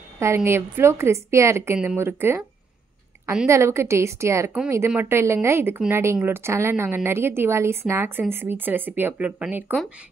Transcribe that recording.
பாருங்கள் எவ்வளோ கிறிஸ்பியாக இருக்குது இந்த முறுக்கு, அந்த அளவுக்கு டேஸ்டியாக இருக்கும். இது மட்டும் இல்லைங்க, இதுக்கு முன்னாடி எங்களோட சேனலில் நாங்கள் நிறைய Diwali snacks and sweets recipe upload பண்ணியிருக்கோம்.